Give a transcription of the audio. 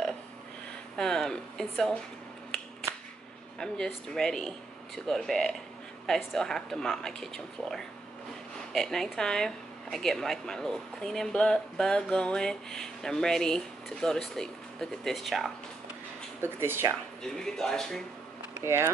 And so I'm just ready to go to bed. I still have to mop my kitchen floor. At nighttime, I get like my little cleaning bug going, and I'm ready to go to sleep. Look at this child. Look at this child. Did we get the ice cream? Yeah.